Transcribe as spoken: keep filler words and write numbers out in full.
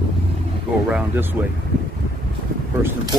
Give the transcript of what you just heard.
Go around this way. First and foremost.